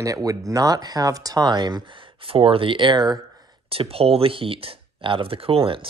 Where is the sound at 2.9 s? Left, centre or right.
Right.